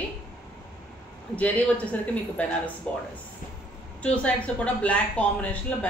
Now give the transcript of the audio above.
జరీ వచ్చేసరికి మీకు Banaras borders, two sides కూడా బ్లాక్ కాంబినేషన్లో.